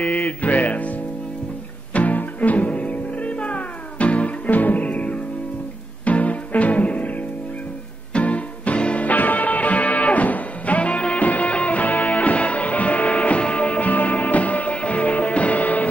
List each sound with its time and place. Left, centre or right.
0.0 s music: left
2.0 s music: left
8.1 s music: left
9.0 s music: left